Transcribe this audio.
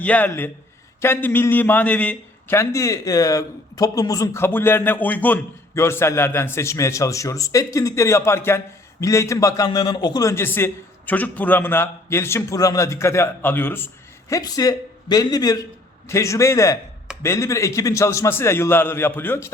Yerli, kendi milli manevi, kendi toplumumuzun kabullerine uygun görsellerden seçmeye çalışıyoruz. Etkinlikleri yaparken Milli Eğitim Bakanlığı'nın okul öncesi çocuk programına, gelişim programına dikkate alıyoruz. Hepsi belli bir tecrübeyle, belli bir ekibin çalışmasıyla yıllardır yapılıyor.